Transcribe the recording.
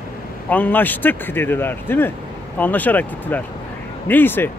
Anlaştık dediler, değil mi? Anlaşarak gittiler. Neyse.